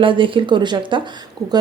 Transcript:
देखील करू शकता. कुकर.